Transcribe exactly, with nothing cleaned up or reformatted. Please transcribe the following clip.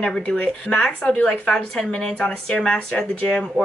Never do it. Max, I'll do like five to ten minutes on a Stairmaster at the gym or